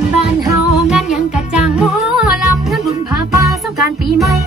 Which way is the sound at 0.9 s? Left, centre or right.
Centre.